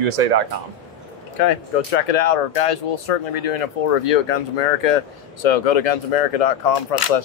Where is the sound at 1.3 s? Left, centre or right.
Left.